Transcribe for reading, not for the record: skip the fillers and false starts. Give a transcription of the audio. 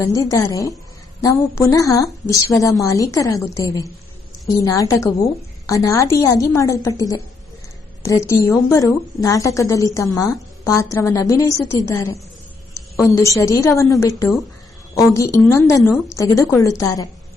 ಬಂದಿದ್ದಾರೆ. ನಾವು ಪುನಃ ವಿಶ್ವದ ಮಾಲೀಕರಾಗುತ್ತೇವೆ. ಈ ನಾಟಕವು ಅನಾದಿಯಾಗಿ ಮಾಡಲ್ಪಟ್ಟಿದೆ. ಪ್ರತಿಯೊಬ್ಬರೂ ನಾಟಕದಲ್ಲಿ ತಮ್ಮ ಪಾತ್ರವನ್ನು ಅಭಿನಯಿಸುತ್ತಿದ್ದಾರೆ. ಒಂದು ಶರೀರವನ್ನು ಬಿಟ್ಟು ಹೋಗಿ ಇನ್ನೊಂದನ್ನು ತೆಗೆದುಕೊಳ್ಳುತ್ತಾರೆ.